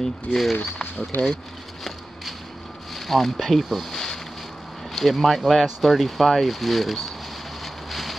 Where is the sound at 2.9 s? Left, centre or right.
Centre.